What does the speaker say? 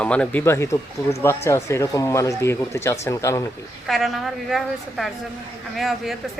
মানে বিবাহিত পুরুষ বাচ্চা আছে এরকম মানুষ বিয়ে করতে চাচ্ছেন, কারণ কি? কারণ আমার বিবাহ হয়েছে তার জন্য। আমি অবিবাহিত।